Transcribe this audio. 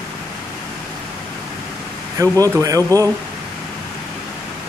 Elbow to elbow.